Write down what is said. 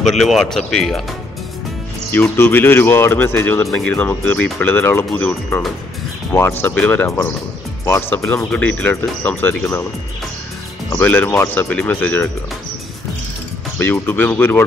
നമ്പറിൽ വാട്സപ്പ് ചെയ്യുക. യൂട്യൂബിൽ ഒരുപാട് മെസ്സേജ് വന്നിട്ടുണ്ടെങ്കിൽ നമുക്ക് റീപ്ലൈ തരാനുള്ള ബുദ്ധിമുട്ടാണ് വാട്സപ്പിൽ വരാൻ പറയുന്നത്. വാട്സപ്പിൽ നമുക്ക് ഡീറ്റെയിൽ ആയിട്ട് സംസാരിക്കുന്നതാണ്. അപ്പോൾ എല്ലാവരും വാട്സപ്പിൽ മെസ്സേജ് അയക്കുക. അപ്പോൾ യൂട്യൂബിൽ നമുക്ക് ഒരുപാട്.